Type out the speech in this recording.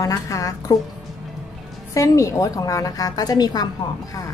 นะคะคลุก เส้นหมี่โอ๊ตของเรานะคะ ก็จะมีความหอมค่ะ